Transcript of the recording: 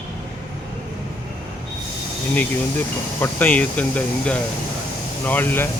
இன்றைக்கி வந்து பட்டம் ஏற்றுன்ற இந்த நாளில்.